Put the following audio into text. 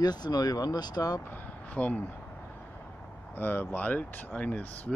Hier ist der neue Wanderstab vom Wald eines